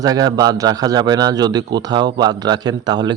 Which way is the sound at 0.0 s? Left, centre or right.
Centre.